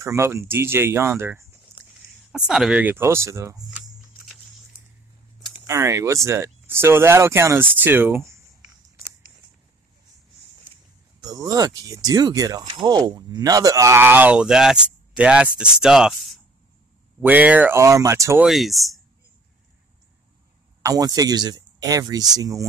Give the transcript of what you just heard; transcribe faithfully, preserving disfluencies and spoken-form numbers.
Promoting D J Yonder. That's not a very good poster, though. All right, what's that? So that'll count as two. But look, you do get a whole nother... Oh, that's, that's the stuff. Where are my toys? I want figures of every single one.